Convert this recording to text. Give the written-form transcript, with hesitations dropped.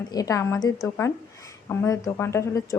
এটা আমাদের দোকান। আমাদের দোকানটা আসলে।